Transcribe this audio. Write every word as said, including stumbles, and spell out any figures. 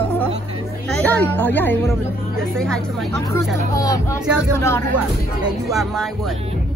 Hey, y'all, oh, y'all ain't went over there. Say hi to my YouTube channel. Um, Tell them who you are. And you are my what?